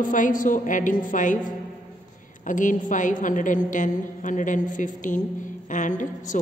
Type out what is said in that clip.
5, so adding 5, again 5, 110, 115 and so.